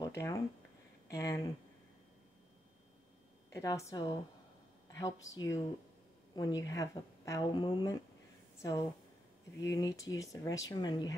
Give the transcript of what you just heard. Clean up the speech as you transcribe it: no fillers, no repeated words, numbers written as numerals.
Down, and it also helps you when you have a bowel movement. So if you need to use the restroom and you